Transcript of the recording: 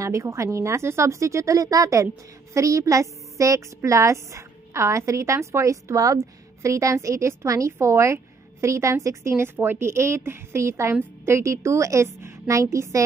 Sinabi ko kanina. So, substitute ulit natin. 3 plus 6 plus 3 times 4 is 12. 3 times 8 is 24. 3 times 16 is 48. 3 times 32 is 96.